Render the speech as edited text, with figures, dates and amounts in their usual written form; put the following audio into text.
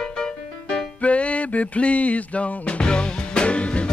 Baby, please don't go.